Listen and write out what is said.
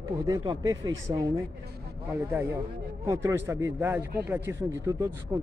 Por dentro uma perfeição, né? Olha daí, ó. Controle de estabilidade, completíssimo de tudo, todos os